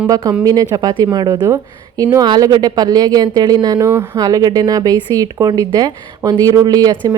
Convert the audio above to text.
ತುಂಬ ಕಮ್ಮಿನೇ ಚಪಾತಿ ಮಾಡೋದು. ಇನ್ನು ಆಲೂಗಡ್ಡೆ ಪಲ್ಯಗೆ ಅಂತೇಳಿ ನಾನು ಆಲೂಗಡ್ಡೆನ ಬೇಯಿಸಿ ಇಟ್ಕೊಂಡಿದ್ದೆ. ಒಂದು ಈರುಳ್ಳಿ, ಹಸಿಮೆಣಸು.